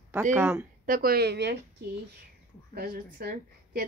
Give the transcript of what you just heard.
Пока. Ты такой мягкий, кажется. Тебе.